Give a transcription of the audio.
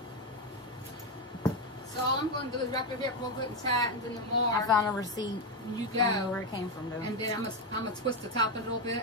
So all I'm going to do is wrap your hair real good and tight, and then tomorrow I found a receipt. You go. I don't know where it came from though. And then I'm gonna twist the top a little bit.